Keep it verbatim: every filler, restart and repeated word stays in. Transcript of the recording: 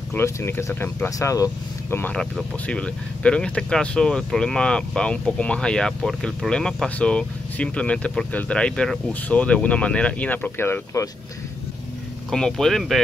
Clutch tiene que ser reemplazado lo más rápido posible. Pero en este caso el problema va un poco más allá, porque el problema pasó simplemente porque el driver usó de una manera inapropiada el clutch. Como pueden ver,